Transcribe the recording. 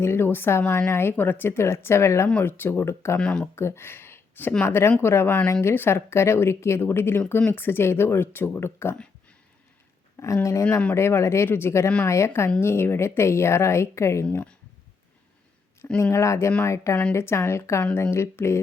ലൂസാവാനായി കുറച്ച് തിളച്ച വെള്ളം ഒഴിച്ചു കൊടുക്കാം നമുക്ക്. മധുരം കുറവാണെങ്കിൽ ശർക്കര ഉരുക്കിയത് കൂടി ഇതിലേക്ക് മിക്സ് ചെയ്ത് ഒഴിച്ചു കൊടുക്കാം. അങ്ങനെ നമ്മുടെ വളരെ രുചികരമായ കഞ്ഞി ഇവിടെ തയ്യാറായി കഴിഞ്ഞു. നിങ്ങൾ ആദ്യമായിട്ടാണ് എന്റെ ചാനൽ കാണുന്നതെങ്കിൽ പ്ലീസ്.